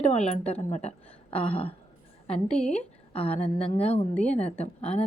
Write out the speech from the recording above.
వాళ్ళు అంటారనమాట, ఆహా అంటే ఆనందంగా ఉంది అని అర్థం.